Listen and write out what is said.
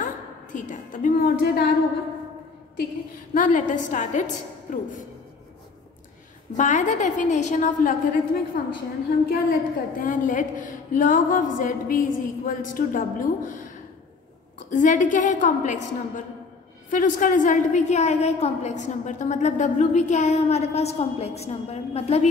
Theta, तभी mod Z R होगा, ठीक है। Now let us start its proof. By the definition of logarithmic function हम क्या लेट करते हैं, let log of z b is equals to w। Z क्या है, कॉम्प्लेक्स नंबर, फिर उसका रिजल्ट भी क्या आएगा, एक कॉम्प्लेक्स नंबर, तो मतलब w भी क्या है हमारे पास, कॉम्प्लेक्स नंबर। मतलब।